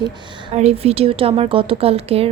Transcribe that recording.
আর এই ভিডিওটা আমার গতকালকের।